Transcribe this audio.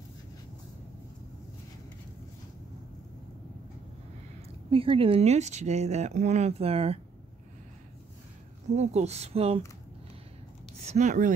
We heard in the news today that one of our local, well, it's not really